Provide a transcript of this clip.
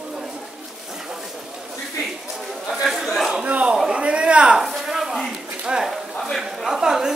No, in.